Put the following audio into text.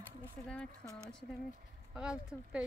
دست درد نکنه خانم، چه فقط تو.